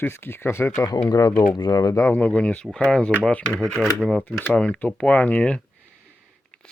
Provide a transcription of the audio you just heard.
Wszystkich kasetach on gra dobrze, ale dawno go nie słuchałem. Zobaczmy chociażby na tym samym Topłanie.